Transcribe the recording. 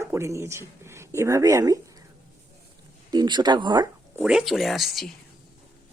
করে নিয়েছি। এভাবে আমি 300টা ঘর করে চলে আসছি।